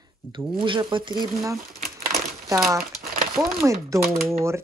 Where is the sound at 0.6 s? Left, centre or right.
Centre.